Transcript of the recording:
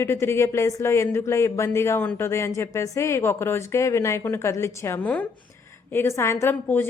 ఇటు తిరిగే ప్లేస్లో ఎందుకులే ఇబ్బందిగా ఉంటుంది అని చెప్పేసి ఒక రోజుకే వినాయకుడిని కదిలిచ్చాము. ఇక సాయంత్రం పూజ.